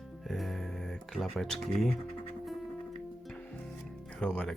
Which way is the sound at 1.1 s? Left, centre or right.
Centre.